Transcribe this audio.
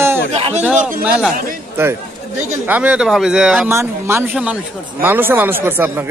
মেলা। তাই আমি এটা ভাবি যে মানুষে মানুষ করছে, মানুষে মানুষ করছে আপনাকে।